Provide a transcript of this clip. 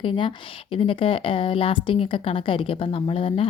കഴിഞ്ഞാൽ ഇതിന്റെയൊക്കെ ലാസ്റ്റിംഗ് ഒക്കെ കണക്കായിരിക്കും. അപ്പം നമ്മൾ തന്നെ.